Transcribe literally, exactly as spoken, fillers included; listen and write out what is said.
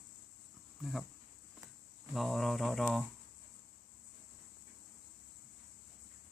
นะครับ รอรอรอรอ